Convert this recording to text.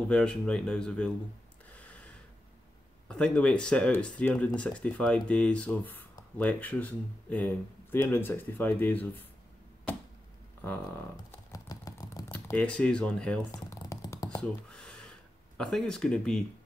Version right now is available. I think the way it's set out is 365 days of lectures and 365 days of essays on health. So I think it's going to be